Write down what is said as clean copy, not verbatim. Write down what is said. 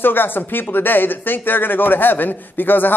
Still got some people today that think they're going to go to heaven because of how